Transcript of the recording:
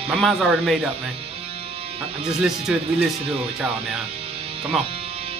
My mind's already made up, man. I'm just listening to it to be listening to it with y'all now. Come on.